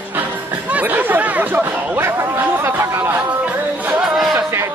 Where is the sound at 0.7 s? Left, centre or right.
Right.